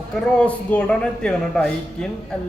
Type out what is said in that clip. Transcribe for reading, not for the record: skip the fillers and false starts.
ഒക്കെ റോസ് ഗോൾഡാണ് എത്തിയത് കേട്ടോ. 18.